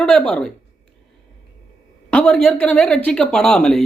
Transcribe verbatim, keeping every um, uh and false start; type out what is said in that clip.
பார்வை. அவர் ஏற்கனவே ரட்சிக்கப்படாமலேயே.